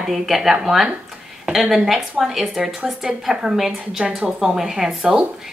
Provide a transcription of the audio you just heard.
I did get that one. And the next one is their Twisted Peppermint Gentle Foaming Hand Soap.